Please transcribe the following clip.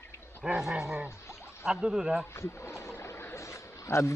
হ্যাঁ, হ্যাঁ, হ্যাঁ। Addu dura.